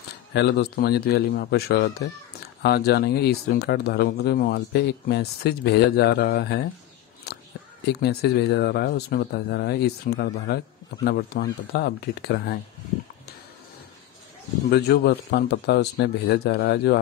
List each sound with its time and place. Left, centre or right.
0.3 s speech: left
7.3 s scissors: left
7.8 s speech: left
14.7 s speech: left